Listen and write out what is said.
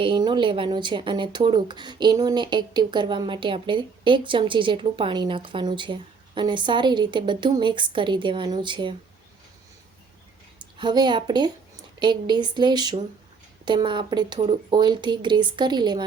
ઈનો લેવાનો છે અને થોડુંક ઈનોને એક્ટિવ કરવા માટે આપણે 1 ચમચી જેટલું પાણી નાખવાનું છે અને સારી રીતે બધું મિક્સ કરી દેવાનું છે. હવે આપણે એક ડીશ લઈશું, તેમાં આપણે થોડું ઓઇલથી ગ્રીસ કરી લેવાનું.